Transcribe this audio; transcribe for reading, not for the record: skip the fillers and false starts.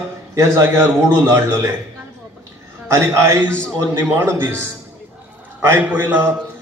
ह्या जाग्यार ओडून हाडलेले आनी आयज हो निमाणो दीस. हांवें पळयला.